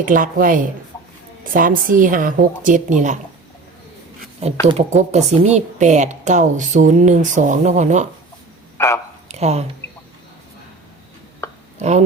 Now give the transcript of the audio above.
ขหลักไว้ 3 4 5 6 7 นี่ล่ะ อันตัวประกบก็สิมี 8 9 0 1 2 เนาะพ่อเนาะ ครับ ค่ะ เอา